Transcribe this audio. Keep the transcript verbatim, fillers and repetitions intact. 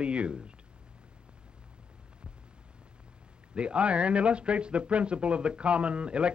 Used. The iron illustrates the principle of the common electric.